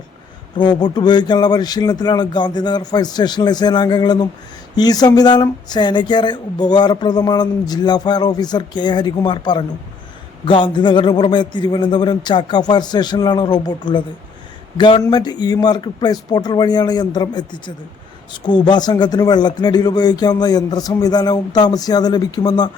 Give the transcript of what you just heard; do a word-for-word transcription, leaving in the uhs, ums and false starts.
Robot ഉപയോഗിക്കാനുള്ള പരിശീലനത്തിലാണ് Gandhinagar fire സ്റ്റേഷനിലെ സേനാംഗങ്ങളെന്നും ഈ സംവിധാനം സേനയ്ക്കേറെ ഉപകാരപ്രദമാണെന്നും ജില്ലാ fire officer K Harikumar പറഞ്ഞു. ഗാന്ധിനഗറിന് പുറമെ തിരുവനന്തപുരം ചാക്ക ഫയർ സ്റ്റേഷനിലാണ് റോബോട്ടുള്ളത്. Government E market place portal വഴിയാണ് യന്ത്രം എത്തിച്ചത്. സ്കൂബ സംഘത്തിന് വെള്ളത്തിനടിയിൽ ഉപയോഗിക്കാവുന്ന യന്ത്ര സംവിധാനവും താമസിയാതെ ലഭിക്കുമെന്ന.